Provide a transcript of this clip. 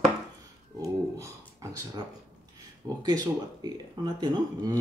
Oh, ang sarap. Okay, so ano natin, no?